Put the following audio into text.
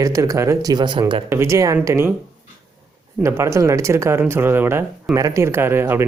எடுத்திருக்காரு ஜீவா சங்கர். விஜய் ஆண்டனி இந்த படத்தில் நடிச்சிருக்காருன்னு சொல்கிறத விட மிரட்டியிருக்காரு அப்படின்னு.